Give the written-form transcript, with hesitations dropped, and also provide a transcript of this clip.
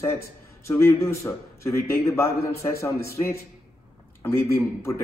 Sets. So we do so. So we take the Bhagavatam sets on the streets, we put